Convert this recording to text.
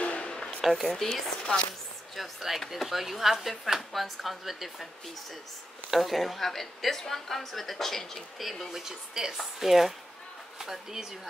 Okay. These comes just like this, but you have different ones comes with different pieces. But we don't have it. This one comes with a changing table, which is this. Yeah. But these you have.